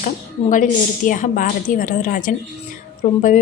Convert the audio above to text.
உங்களில் ஒருத்தியாக பாரதி வரதராஜன். ரொம்பவே.